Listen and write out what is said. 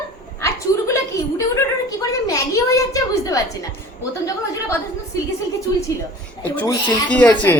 আর চুলগুলো কি উঠে উঠে উঠে কি করে যে ম্যাগি হয়ে যাচ্ছে বুঝতে পারছি না। প্রথম যখন হয়েছিল কত সুন্দর সিল্কি সিল্কি চুল ছিল। চুল সিল্কি আছে।